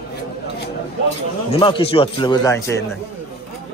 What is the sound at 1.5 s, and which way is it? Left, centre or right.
Speech, centre.